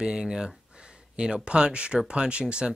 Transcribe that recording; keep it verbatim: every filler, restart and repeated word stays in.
being, uh, you know, punched or punching something.